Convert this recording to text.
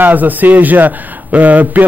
Seja pela